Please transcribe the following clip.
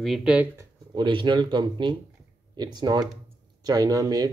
Wetek original company, it's not China made.